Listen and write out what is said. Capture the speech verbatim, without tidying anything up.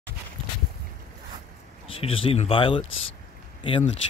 She's just eating violets and the